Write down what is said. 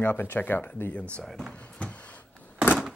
Up and check out the inside.